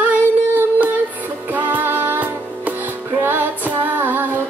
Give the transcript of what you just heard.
นมัสการ พระเจ้า